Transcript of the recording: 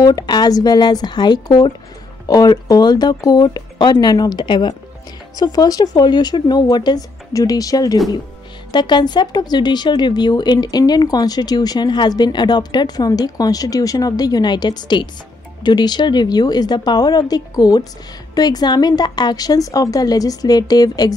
As well as High Court, or all the court, or none of the above. So first of all, you should know what is judicial review. The concept of judicial review in Indian Constitution has been adopted from the Constitution of the United States. Judicial review is the power of the courts to examine the actions of the legislative,